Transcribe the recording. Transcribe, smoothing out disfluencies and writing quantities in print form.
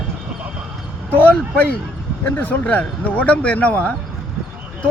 தோல் பை என்று சொல்கிறார். இந்த உடம்பு என்னவா?